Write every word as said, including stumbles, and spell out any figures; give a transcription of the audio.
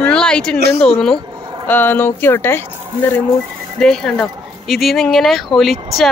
ഫുള്ളായിട്ടുണ്ടെന്ന് തോന്നുന്നു. നോക്കിയോട്ടെ. ഇന്ന് റിമൂവ്. ഇതേ കണ്ടോ, ഇതിൽ നിന്ന് ഇങ്ങനെ ഒലിച്ച.